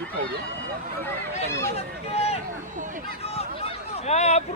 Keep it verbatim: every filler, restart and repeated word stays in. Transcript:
파울이야? 야, 앞으로.